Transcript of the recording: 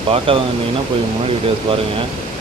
பார்க்காதவங்க இருந்தீங்கன்னா போய் முன்னாடி வீடியோஸ் பாருங்கள்.